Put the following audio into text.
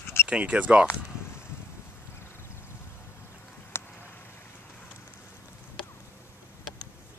King of Kids Golf.